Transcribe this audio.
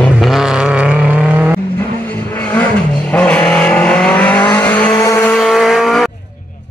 (no speech)